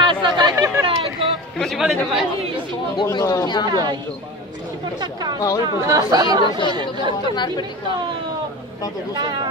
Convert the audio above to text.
Casa, dai, ti prego. Come animale domestico. Buon viaggio. Ti porta a casa. Ah, ora Sì, tanto dobbiamo tornare per di qua. Tanto tu.